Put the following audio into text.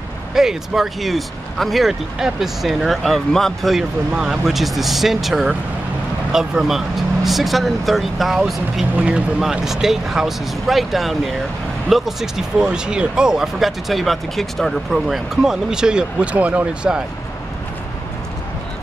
Hey, it's Mark Hughes. I'm here at the epicenter of Montpelier, Vermont, which is the center of Vermont. 630,000 people here in Vermont. The State House is right down there. Local 64 is here. Oh, I forgot to tell you about the Kickstarter program. Come on, let me show you what's going on inside.